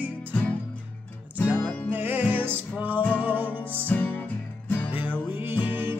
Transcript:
As darkness falls, there.